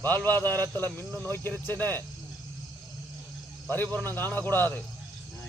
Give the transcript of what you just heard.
வாழ்வாதாரத்தில் மின்னு நோக்கிருச்சுன்னு பரிபூர்ணம் காணக்கூடாது.